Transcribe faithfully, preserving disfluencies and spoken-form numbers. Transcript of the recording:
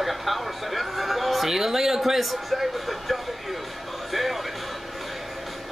See you later, Chris. Jose with the W. Nailed it.